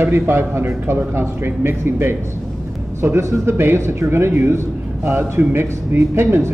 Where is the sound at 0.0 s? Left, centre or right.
Right.